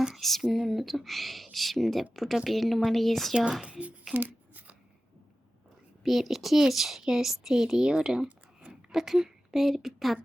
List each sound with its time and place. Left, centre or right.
0.2 s speech: centre
0.4 s a woman's voice: centre
3.6 s speech: right
4.1 s a sound: right
6.0 s a woman's voice: centre